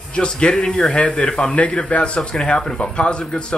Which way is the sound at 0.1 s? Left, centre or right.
Left.